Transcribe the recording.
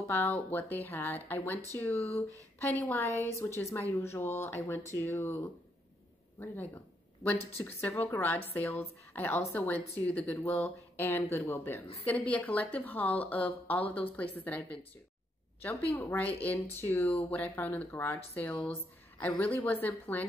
About what they had. I went to Pennywise, which is my usual. I went to, where did I go? Went to several garage sales. I also went to the Goodwill and Goodwill bins. It's gonna be a collective haul of all of those places that I've been to. Jumping right into what I found in the garage sales, I really wasn't planning.